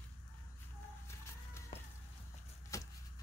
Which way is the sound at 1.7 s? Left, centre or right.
Left.